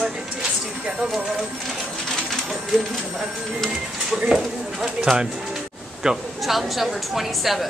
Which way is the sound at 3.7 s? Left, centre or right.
Centre.